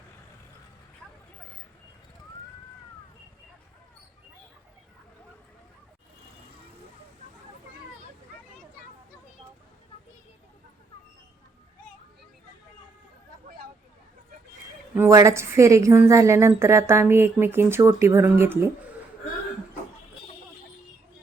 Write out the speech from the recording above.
वडाचे फेरे घेऊन झाल्यानंतर आता आम्ही एकमेकींची ओटी भरून घेतली.